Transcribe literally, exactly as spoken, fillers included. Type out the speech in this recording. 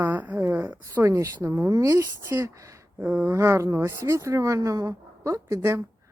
Е, сонячному місці, е, гарно освітлювальному. Ну, підемо.